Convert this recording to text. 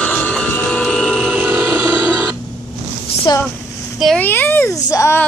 So, there he is.